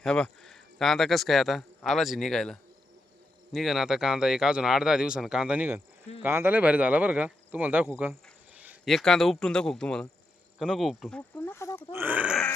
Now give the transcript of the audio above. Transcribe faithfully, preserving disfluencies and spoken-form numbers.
ह्या बा कांदा कसं काय आता आलाच आहे निघायला. निघन आता कांदा एक अजून आठ दहा दिवसानं कांदा निघन. कांदा लय भारी झाला बरं का. तुम्हाला दाखवू का एक कांदा उपटून दाखवू का तुम्हाला, का नको उपटून? उपटून नका दाखवू.